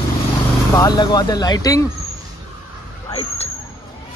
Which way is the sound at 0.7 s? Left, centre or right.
Centre.